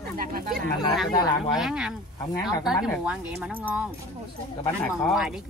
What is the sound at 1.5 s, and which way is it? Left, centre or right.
Speech, centre.